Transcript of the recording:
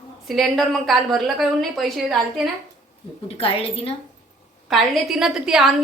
Cylinder मग काल भरलं का येऊन नाही? पैसे आलते ना. कुठे काढले तिनं? काढले तिनं तर ती.